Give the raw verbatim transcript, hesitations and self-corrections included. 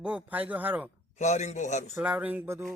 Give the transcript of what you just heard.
બહુ ફાયદો સારો. ફ્લાવરિંગ બહુ સારું છે. ફ્લાવરિંગ બધું.